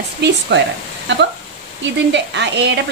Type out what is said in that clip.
B square. അപ്പോൾ ഇതിന്റെ എയുടെ.